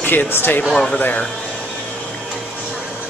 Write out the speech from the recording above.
Kids table over there.